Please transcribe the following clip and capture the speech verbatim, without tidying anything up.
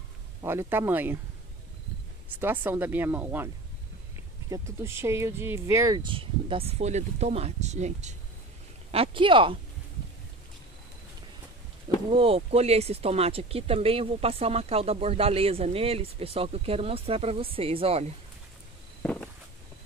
Olha o tamanho. Situação da minha mão, olha. Fica tudo cheio de verde das folhas do tomate, gente. Aqui, ó. Eu vou colher esses tomates aqui também. Eu vou passar uma calda bordaleza neles, pessoal, que eu quero mostrar pra vocês, olha.